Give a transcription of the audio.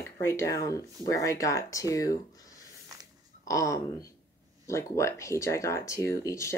Write down where I got to, like what page I got to each